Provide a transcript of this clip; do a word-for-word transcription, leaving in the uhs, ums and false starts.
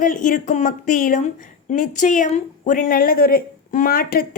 இருக்கும் மத்தியிலும் நிச்சயம் ஒரு நல்லதொரு மாற்றத்தை.